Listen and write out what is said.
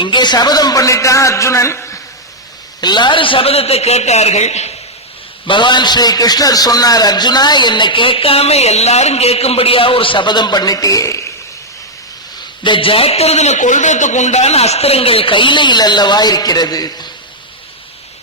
இங்கே சபதம் பண்ணிட்டான் அர்ஜுனன். எல்லாரும் சபதத்தை கேட்டார்கள். பகவான் ஸ்ரீ கிருஷ்ணர் சொன்னார், அர்ஜுனா, என்னை கேட்காம எல்லாரும் கேட்கும்படியா ஒரு சபதம் பண்ணிட்டே. இந்த ஜெயத்ரதனை கொல்றதுக்கு உண்டான அஸ்திரங்கள் கையில அல்லவா இருக்கிறது.